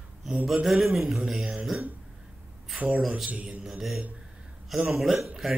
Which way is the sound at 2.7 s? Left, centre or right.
Right.